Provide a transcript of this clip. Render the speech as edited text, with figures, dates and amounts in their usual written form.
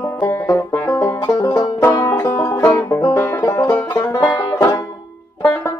(no speech)